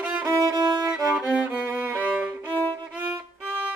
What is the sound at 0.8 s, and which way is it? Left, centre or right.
Music, centre.